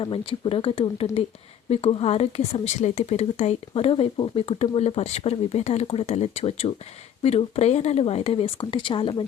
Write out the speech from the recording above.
మంచి పురోగతి ఉంటుంది. మీకు ఆరోగ్య సమస్యలు అయితే పెరుగుతాయి. మరోవైపు మీ కుటుంబంలో పరస్పర విభేదాలు కూడా తలెత్తవచ్చు. మీరు ప్రయాణాలు వాయిదా వేసుకుంటే చాలా మంచి.